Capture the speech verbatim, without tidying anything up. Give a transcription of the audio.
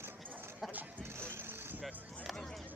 Okay.